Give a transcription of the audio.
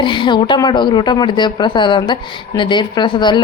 ಊಟ ಮಾಡೋಗ್ರಿ, ಊಟ ಮಾಡಿ ದೇವ್ರ ಪ್ರಸಾದ ಅಂತ. ಇನ್ನು ದೇವ್ರ ಪ್ರಸಾದ.